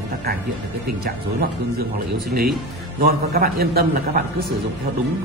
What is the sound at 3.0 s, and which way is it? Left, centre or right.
Speech, right.